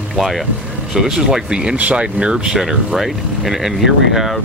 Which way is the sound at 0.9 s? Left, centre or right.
Centre.